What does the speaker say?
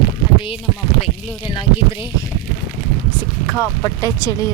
ಅದೇ ನಮ್ಮ ಬೆಂಗಳೂರಲ್ಲಾಗಿದ್ದರೆ ಸಿಕ್ಕಾಪಟ್ಟೆ ಚಳಿ.